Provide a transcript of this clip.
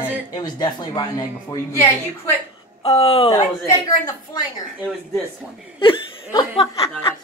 It was definitely rotten egg before you moved in. Yeah, you quit. Oh. That was it. Finger in the flinger. It was this one. No, that's